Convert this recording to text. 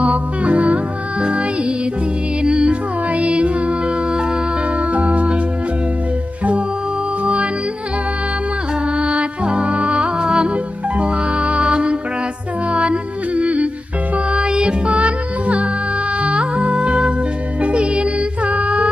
กไม้ ถิ่นไทยงาม ชวน มาถามความกระสัน ไฟฝันหา ถิ่นฐา